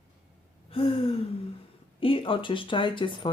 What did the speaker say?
I oczyszczajcie swoje.